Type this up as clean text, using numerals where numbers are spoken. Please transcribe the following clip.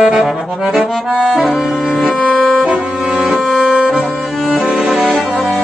(no speech)